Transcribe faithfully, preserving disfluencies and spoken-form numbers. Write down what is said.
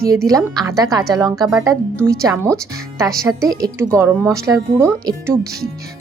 দিয়ে দিলাম আদা কাঁচা লঙ্কা বাটা দুই চামচ, তার সাথে একটু গরম মশলার গুঁড়ো, একটু ঘি।